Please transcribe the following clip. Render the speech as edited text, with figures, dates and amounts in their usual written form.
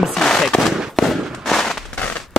MC-Effekt.